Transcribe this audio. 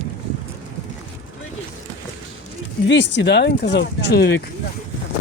200, да, він казав, чоловік?